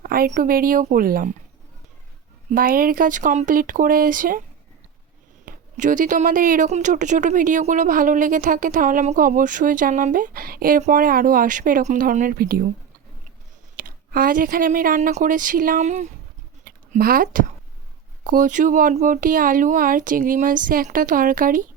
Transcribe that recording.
আর একটু বেরিয়েও পড়লাম বাইরের কাজ কমপ্লিট করে এসে। যদি তোমাদের এরকম ছোট ছোট ভিডিওগুলো ভালো লেগে থাকে তাহলে আমাকে অবশ্যই জানাবে, এরপরে আরও আসবে এরকম ধরনের ভিডিও। আজ এখানে আমি রান্না করেছিলাম ভাত, কচু, বটবটি, আলু আর চিংড়ি মাছের একটা তরকারি।